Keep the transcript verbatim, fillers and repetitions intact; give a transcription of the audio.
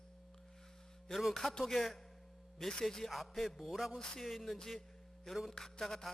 여러분, 카톡에 메시지 앞에 뭐라고 쓰여 있는지 여러분 각자가 다.